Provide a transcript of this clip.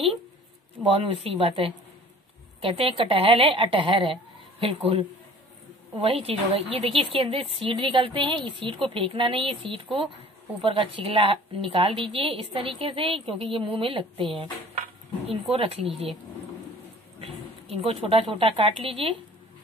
बहुत मुसीबत है। कहते हैं कटहल है अटहर है, बिल्कुल वही चीज हो गई। ये देखिए इसके अंदर सीड निकलते हैं, इस सीड को फेंकना नहीं है, सीड को ऊपर का छिलका निकाल दीजिए इस तरीके से, क्योंकि ये मुंह में लगते हैं। इनको रख लीजिए, इनको छोटा छोटा काट लीजिए।